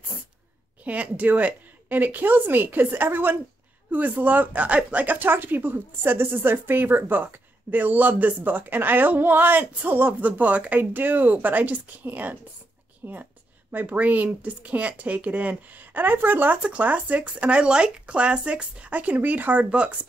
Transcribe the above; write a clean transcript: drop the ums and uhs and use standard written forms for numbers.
Can't do it. And it kills me because everyone who has loved, I've talked to people who said this is their favorite book. They love this book, and I want to love the book. I do, but I just can't. I can't. My brain just can't take it in. And I've read lots of classics, and I like classics. I can read hard books.